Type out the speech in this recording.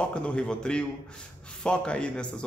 Foca no Rivotril, foca aí nessas